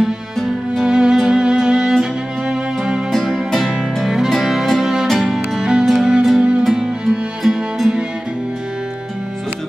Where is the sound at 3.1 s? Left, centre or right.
Centre.